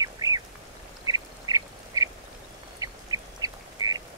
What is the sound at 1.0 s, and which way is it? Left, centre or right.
Duck, centre.